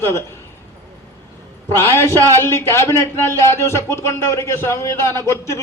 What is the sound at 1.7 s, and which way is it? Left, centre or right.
A man's voice, left.